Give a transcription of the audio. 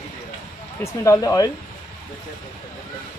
इसमें डाल दें ऑयल।